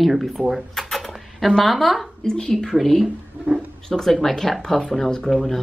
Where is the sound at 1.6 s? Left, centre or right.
Centre.